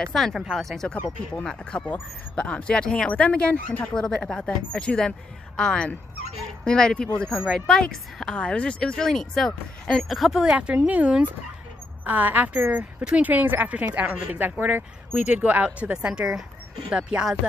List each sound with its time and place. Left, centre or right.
0.1 s speech: centre
1.4 s speech: centre
2.8 s speech: centre
8.4 s speech: left
10.1 s speech: centre
10.4 s a woman's voice: right
15.1 s speech: right
16.1 s speech: centre